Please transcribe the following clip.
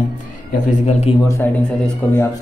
या physical keyboard settings है तो इसको भी आप।